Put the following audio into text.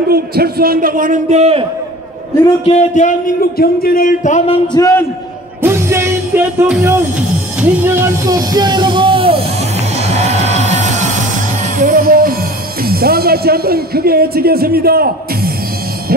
한국 철수한다고 하는데 이렇게 대한민국 경제를 다 망치는 문재인 대통령 인정할 수 없죠, 여러분. 여러분, 다 같이 한번 크게 외치겠습니다.